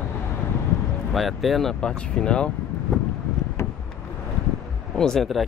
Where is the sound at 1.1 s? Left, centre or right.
Centre.